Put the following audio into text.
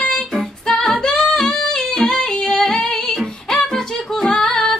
Está bem, é particular.